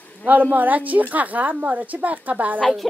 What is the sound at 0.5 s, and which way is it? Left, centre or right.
A woman's voice, right.